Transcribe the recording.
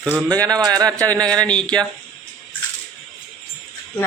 തിന്നിങ്ങനെ വയറച്ചാ പിന്നെ എങ്ങനെ നീക്ക?